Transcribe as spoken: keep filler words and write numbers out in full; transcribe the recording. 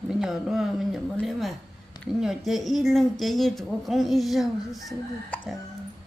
Mình nhỏ đó mình nhỏ mà lấy mà mình nhỏ chơi ít lần chơi như chỗ con ít rau số số ta.